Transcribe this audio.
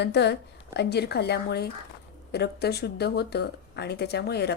नंतर अंजीर खाल्ल्यामुळे रक्त शुद्ध होतं आणि त्याच्यामुळे.